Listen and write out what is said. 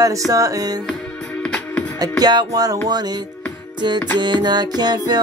Something. I got what I wanted, didn't I can't feel.